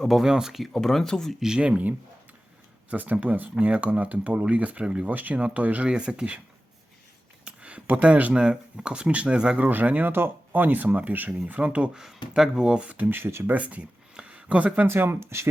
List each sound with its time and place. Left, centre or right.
0.0 s speech: centre
0.6 s speech: centre
1.4 s speech: centre
2.9 s speech: right
5.9 s speech: centre
7.4 s speech: right
9.6 s speech: right
10.1 s speech: right
12.4 s speech: centre
13.1 s speech: right
13.5 s speech: right
14.2 s a sound: right
14.8 s speech: right